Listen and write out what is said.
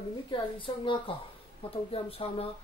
ꯅꯨꯃꯤꯠ ꯀꯌꯥꯅꯤ ꯏꯆꯛ ꯅꯥꯀ ꯃꯇꯝ ꯀꯌꯥꯝ ꯁꯥꯡꯅ?